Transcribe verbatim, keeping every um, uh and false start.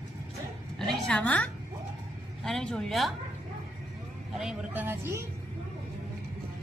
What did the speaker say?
아름이 잠와? 아름이 졸려? 아름이 무릎 강아지?